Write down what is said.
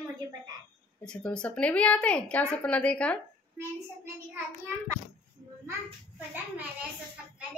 मुझे पता है। अच्छा, तुम्हें सपने भी आते हैं? क्या सपना देखा? मैंने सपना दिखा कि हम मम्मा पता है, मैंने ऐसा सपना।